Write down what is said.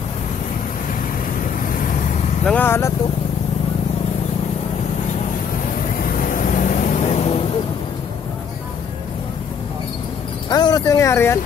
Nangalat oh. Ano oras nangyari yan?